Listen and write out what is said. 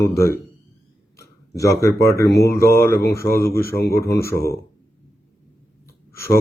অধ্যায় জাকের পার্টির মূল দল এবং সহযোগী সংগঠন সহ।